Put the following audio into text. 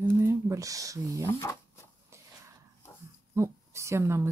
Большие. Ну, всем нам